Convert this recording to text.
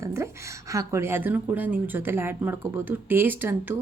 ಅಂತಂದರೆ ಹಾಕ್ಕೊಳ್ಳಿ. ಅದನ್ನು ಕೂಡ ನೀವು ಜೊತೆಲಿ ಆ್ಯಡ್ ಮಾಡ್ಕೋಬೋದು. ಟೇಸ್ಟ್ ಅಂತೂ.